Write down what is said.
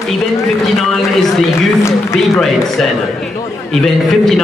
Event 59 is the Youth B grade standard. Event 59.